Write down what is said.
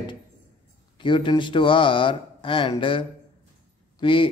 Q tends to R and P.